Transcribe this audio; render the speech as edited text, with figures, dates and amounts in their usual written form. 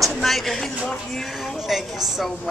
Tonight, and we love you. Thank you so much.